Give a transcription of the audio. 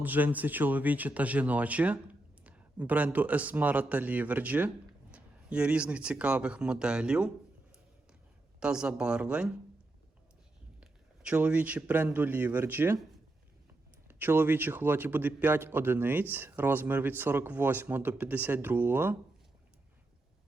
Джинси чоловічі та жіночі бренду Esmara та Livergy. Є різних цікавих моделів та забарвлень. Чоловічі бренду Livergy. Чоловічих у лоті буде 5 одиниць, розмір від 48 до 52.